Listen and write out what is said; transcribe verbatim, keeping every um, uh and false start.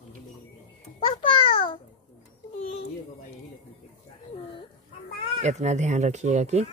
इतना ध्यान रखिएगा कि।